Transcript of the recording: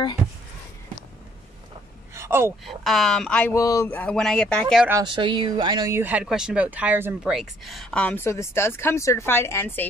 Oh, I will, when I get back out, I'll show you. I know you had a question about tires and brakes. So this does come certified and safe.